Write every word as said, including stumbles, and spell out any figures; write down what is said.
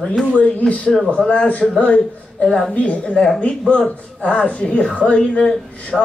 ויבא יתרו וכל אשר לו אל המדבר אשר הוא חונה שם.